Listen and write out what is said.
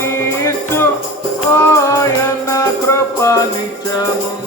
ఆయన కృప నిత్యము.